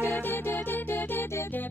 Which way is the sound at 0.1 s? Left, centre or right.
Left.